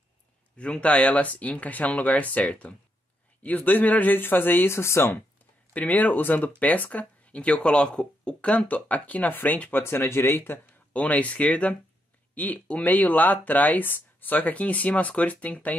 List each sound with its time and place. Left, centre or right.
0.6 s speech: left
4.7 s speech: left
5.7 s speech: left
9.7 s speech: left
10.9 s speech: left